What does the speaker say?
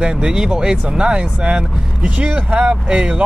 than the Evo 8s or 9s, and if you have a